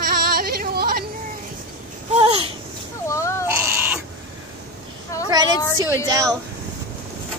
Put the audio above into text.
I've been wondering. Hello. Credits to Adele.